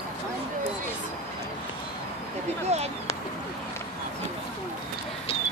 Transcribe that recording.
You be good.